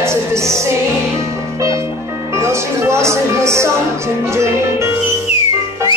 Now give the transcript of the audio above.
To be seen, though she was in her sunken dream.